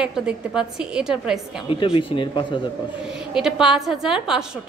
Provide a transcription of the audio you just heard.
একটা দেখতে পাচ্ছি, এটার প্রাইস কেমন? এটা বেশি নেই, 5500। এটা 5500।